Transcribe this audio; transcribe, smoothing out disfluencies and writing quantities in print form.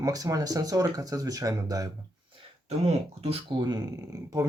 Максимальна сенсорика — це, звичайно, Daiwa. Тому котушку повністю.